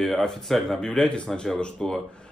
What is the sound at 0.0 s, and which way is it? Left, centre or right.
A man's voice, centre.